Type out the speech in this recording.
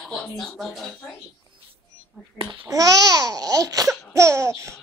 Courtney's brother. My friend Courtney.